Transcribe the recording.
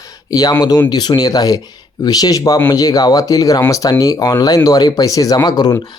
यामधून दिसून येत आहे. विशेष बाब म्हणजे गावातील ग्रामस्थांनी ऑनलाईनद्वारे पैसे जमा करून.